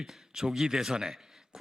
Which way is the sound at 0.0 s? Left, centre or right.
Centre.